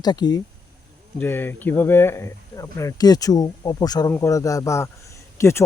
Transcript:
থাকি যে কিভাবে আপনার কেঁচু অপসারণ করা যায় বা কেঁচু।